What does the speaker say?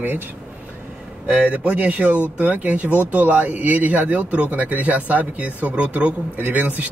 Depois de encher o tanque, a gente voltou lá e ele já deu o troco, né? Que ele já sabe que sobrou o troco. Ele vê no sistema.